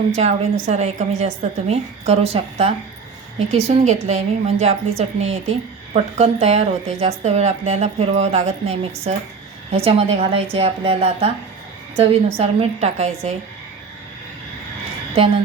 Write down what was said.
तुमच्या आवडीनुसार आहे, कमी जास्त तुम्ही करू शकता. हे किसून घेतलं आहे मी, म्हणजे आपली चटणी येते पटकन तयार होते, जास्त वेळ आपल्याला फिरवावं लागत नाही मिक्सर. ह्याच्यामध्ये घालायचे आपल्याला आता चवीनुसार मीठ टाकायचं आहे. त्यानंतर.